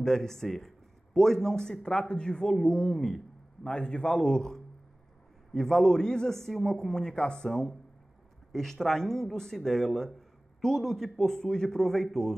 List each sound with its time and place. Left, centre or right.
0.0 s a man's voice: centre
3.6 s a man's voice: left
5.6 s a man's voice: centre